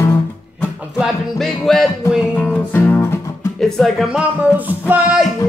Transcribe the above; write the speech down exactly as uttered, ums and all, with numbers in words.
I'm flapping big wet wings. It's like I'm almost flying.